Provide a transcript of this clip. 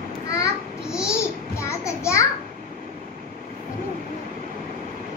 आप भी क्या कर दिया?